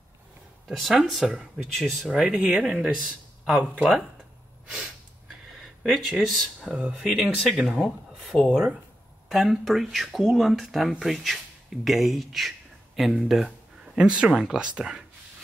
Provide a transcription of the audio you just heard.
The sensor, which is right here in this outlet, which is a feeding signal for temperature, coolant temperature gauge in the instrument cluster.